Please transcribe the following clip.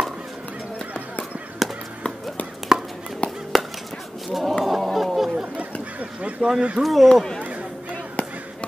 Whoa. Slipped on your drool.